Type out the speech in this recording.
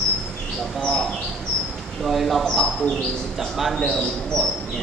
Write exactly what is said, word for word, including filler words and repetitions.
แล้วก็ โดยเราก็ปรับปรุงจากบ้านเดิมทั้งหมดเนี่ย